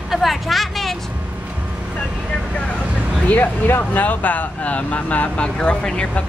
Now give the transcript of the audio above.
Of our giant mansion. So you never go to open You don't know about my girlfriend here, Puppy.